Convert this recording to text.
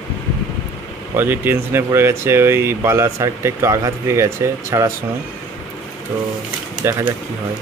অজয় টেনশনে পড়ে গেছে, ওই বালা শার্কটা একটু আঘাত পেয়ে গেছে ছাড়ার সময়। তো দেখা যাক কী হয়।